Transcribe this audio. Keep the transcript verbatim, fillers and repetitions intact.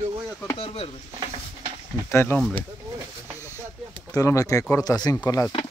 Yo voy a cortar verde. Está el hombre. Está el hombre que corta cinco latas.